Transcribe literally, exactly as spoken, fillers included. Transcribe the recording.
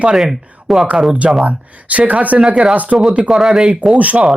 পারেন ওয়াকারুজ্জামান। শেখ হাসিনাকে রাষ্ট্রপতি করার এই কৌশল।